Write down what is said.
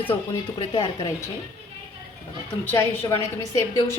चौकोनी तुकडे तयार करायचे. बघा, तुमच्या हिशोबाने तुम्ही सेप देऊ.